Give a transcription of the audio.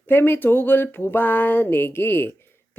뱀의 독을 뽑아내기.